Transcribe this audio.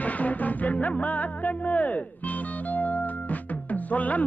என்னம்மா கண்ணு சொல்ல.